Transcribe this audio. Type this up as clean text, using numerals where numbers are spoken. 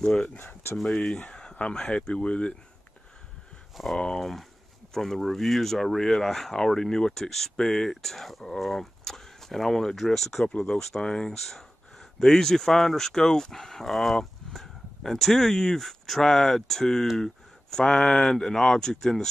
But to me, I'm happy with it. From the reviews I read, I already knew what to expect, and I want to address a couple of those things. The EasyFinder scope, until you've tried to find an object in the